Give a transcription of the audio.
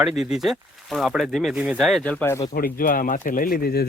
પાડી દીધી છે. હવે આપણે ધીમે ધીમે જઈએ. જલપાએ તો થોડીક જો આ માથે લઈ લીધી છે.